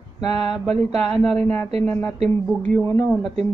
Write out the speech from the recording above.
Nabalitaan na rin natin na natimbog yung